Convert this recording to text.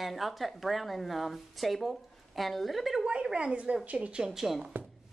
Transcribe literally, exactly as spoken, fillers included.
And I'll take brown and um, sable, and a little bit of white around his little chinny chin chin.